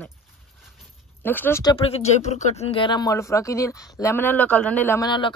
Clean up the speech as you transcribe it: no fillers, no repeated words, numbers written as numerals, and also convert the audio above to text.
Next వచ్చేటప్పటికి Jaipur cotton గేరా model frock. ఇది lemon yellow colour అండి. Lemon yellow.